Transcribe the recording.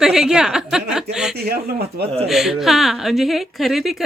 तर हे घ्या. नाही, नाही, तेव्हा ते हे आपलं महत्वाचं आहे. हा, म्हणजे हे खरेदी.